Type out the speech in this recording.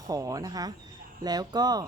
ขอนะคะ แล้วก็